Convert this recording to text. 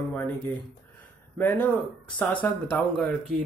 मंगवाने के। मैं ना साथ साथ बताऊंगा कि।